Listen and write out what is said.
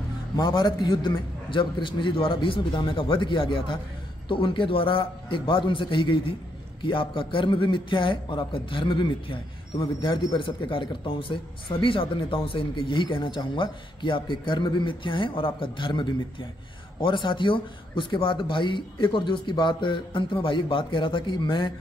महाभारत के युद्ध में जब कृष्ण जी द्वारा भीष्म पितामह का वध किया गया था तो उनके द्वारा एक बात उनसे कही गई थी कि आपका कर्म भी मिथ्या है और आपका धर्म भी मिथ्या है। तो मैं विद्यार्थी परिषद के कार्यकर्ताओं से, सभी छात्र नेताओं से इनके यही कहना चाहूँगा कि आपके कर्म भी मिथ्या हैं और आपका धर्म भी मिथ्या है। और साथियों, उसके बाद भाई एक और जो उसकी बात अंत में भाई एक बात कह रहा था कि मैं